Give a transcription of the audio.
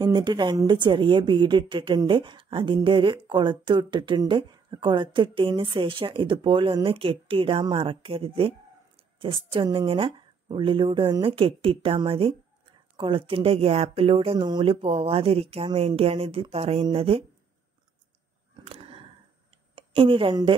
എന്നിട്ട് രണ്ട് ചെറിയ ബീഡ് ഇട്ടിട്ടുണ്ട്. അതിന്റെ ഒരു കൊളുത്ത് ഇട്ടിട്ടുണ്ട്. കൊളുത്തിട്ടതിന് ശേഷം ഇതുപോലൊന്ന് കെട്ടിയിടാൻ മറക്കരുത്. ജസ്റ്റ് ഒന്നിങ്ങനെ ഉള്ളിലൂടെ ഒന്ന് കെട്ടിയിട്ടാൽ മതി. കുളത്തിന്റെ ഗ്യാപ്പിലൂടെ നൂല് പോവാതിരിക്കാൻ വേണ്ടിയാണ് ഇത് പറയുന്നത്. ഇനി രണ്ട്